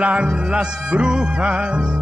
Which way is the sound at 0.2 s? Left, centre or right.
Right.